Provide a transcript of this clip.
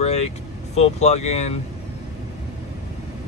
Brake, full plug-in.